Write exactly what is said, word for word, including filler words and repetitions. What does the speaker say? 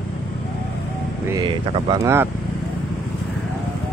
Wih, cakep banget.